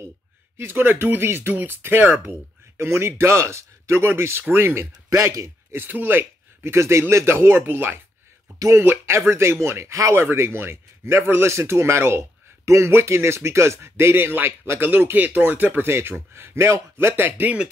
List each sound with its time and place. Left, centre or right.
0.6 s speech: right
5.8 s speech: right
8.5 s speech: right
8.8 s speech: right